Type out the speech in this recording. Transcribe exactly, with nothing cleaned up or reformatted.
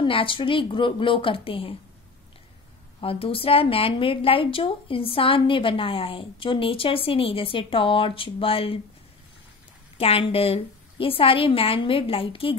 Naturally glow करते हैं। और दूसरा है man made light, जो इंसान ने बनाया है, जो नेचर से नहीं, जैसे torch, bulb, candle, ये सारे man made light के।